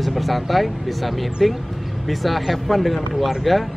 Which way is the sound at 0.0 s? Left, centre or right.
Centre.